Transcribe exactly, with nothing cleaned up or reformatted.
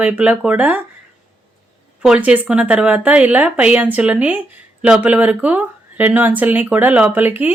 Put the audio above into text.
వైపులా కూడా ఫోల్డ్ చేసుకున్న తర్వాత ఇలా పై అంచులని లోపల వరకు, రెండు అంచులని కూడా లోపలికి.